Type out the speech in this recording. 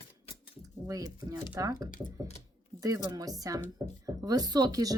Липня, так? Дивимося. Високий.